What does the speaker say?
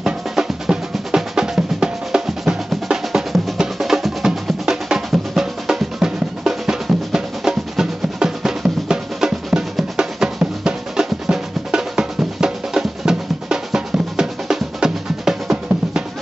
(no speech)